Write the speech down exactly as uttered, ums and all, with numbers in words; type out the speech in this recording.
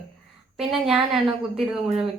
പിന്നെ ഞാനാണ് കുത്തിയിരുന്ന് മുഴുവൻ.